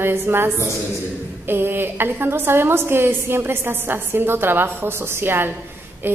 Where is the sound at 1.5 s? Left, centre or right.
Right.